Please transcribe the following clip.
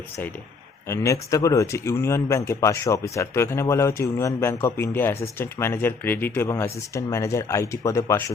ওয়েবসাইটে। নেক্সট দেখো রয়েছে ইউনিয়ন ব্যাংকে 500 অফিসার। তো এখানে বলা হচ্ছে Union Bank of India assistant manager credit এবং assistant manager IT পদে 500।